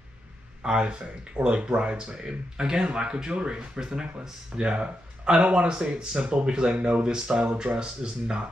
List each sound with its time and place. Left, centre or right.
0.7 s speech: right
2.0 s speech: centre